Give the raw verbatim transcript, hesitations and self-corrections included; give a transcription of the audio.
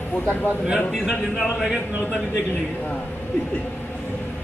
पोता के बाद मेरा तीन साल जिंदा और लगे तो नौता भी देख लेंगे। हाँ।